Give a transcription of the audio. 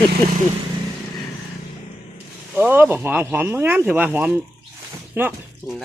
โอ้บอกหอมหอมงามถือว่าหอม เนาะ